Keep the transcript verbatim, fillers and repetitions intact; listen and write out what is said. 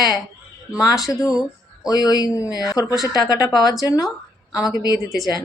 হ্যাঁ, মা শুধু ওই ওই খোরপোশের টাকাটা পাওয়ার জন্য আমাকে বিয়ে দিতে চায়।